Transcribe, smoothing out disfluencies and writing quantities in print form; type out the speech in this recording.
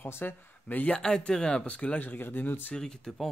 Français. Mais il y a intérêt, hein, parce que là, j'ai regardé une autre série qui n'était pas en